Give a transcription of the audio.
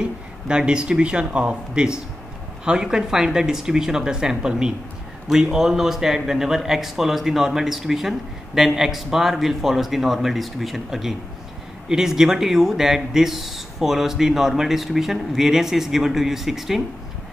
The distribution of this. How you can find the distribution of the sample mean? We all know that whenever x follows the normal distribution, then x bar will follow the normal distribution again. It is given to you that this follows the normal distribution. Variance is given to you 16.